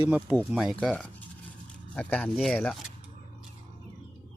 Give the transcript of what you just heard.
มาปลูกใหม่ก็ อาการแย่แล้ว